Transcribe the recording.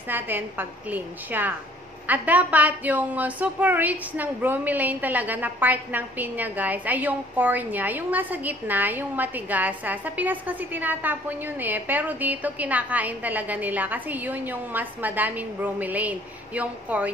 Natin pag clean siya. At dapat yung super rich ng bromelain talaga na part ng pinya guys ay yung core niya, yung nasa gitna, yung matigas. Sa Pinas kasi tinatapon yun eh, pero dito kinakain talaga nila kasi yun yung mas madaming bromelain, yung core.